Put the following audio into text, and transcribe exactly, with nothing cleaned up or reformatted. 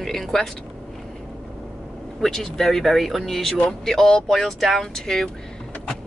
Inquest, which is very, very unusual. It all boils down to